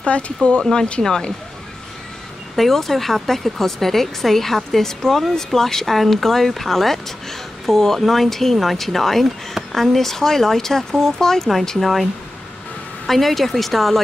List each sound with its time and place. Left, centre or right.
0.1 s speech: left
0.6 s speech: centre
2.5 s speech: centre